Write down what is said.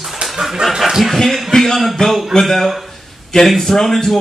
He can't be on a boat without getting thrown into a